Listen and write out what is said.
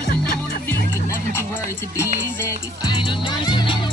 I'm on a vegan. Nothing too worried to be exact. If I ain't no nurse, then I'm a